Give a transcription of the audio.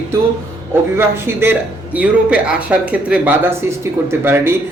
কিন্তু অভিবাসীদের ইউরোপে আসার ক্ষেত্রে বাধা সৃষ্টি করতে পারেনি।